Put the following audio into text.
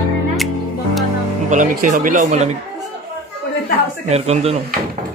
Ang palamig sa kabila o malamig. Aircon dun oh.